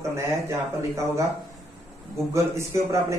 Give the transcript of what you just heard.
करना है, जहां पर लिखा होगा गूगल, इसके ऊपर आपने।